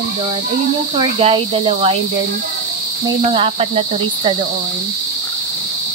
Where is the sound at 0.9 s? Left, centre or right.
Centre.